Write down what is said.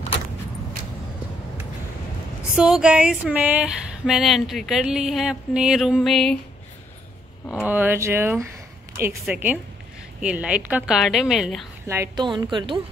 So guys मैंने entry कर ली है अपने रूम में। और एक सेकेंड, ये लाइट का कार्ड है, मैं लाइट तो ऑन कर दूं।